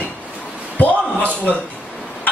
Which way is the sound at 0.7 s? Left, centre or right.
Left.